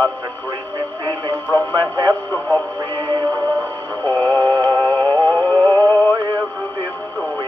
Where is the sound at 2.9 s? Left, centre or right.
Right.